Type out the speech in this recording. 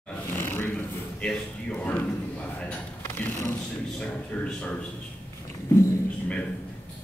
An agreement with SGR to provide interim city secretary services. Mr. Medford.